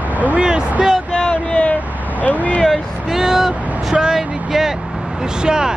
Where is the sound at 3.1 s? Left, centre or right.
Centre.